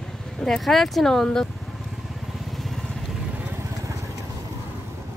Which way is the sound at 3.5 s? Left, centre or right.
Right.